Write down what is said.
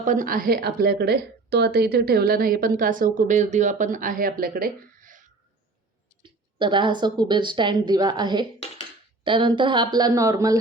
पण आहे आपल्याकडे, तो आता इथे ठेवला नाही, पण कासव कुबेर दिवा पण आहे आपल्याकडे. तर हा असा कुबेर स्टँड दिवा आहे. त्यानंतर हा आपला नॉर्मल.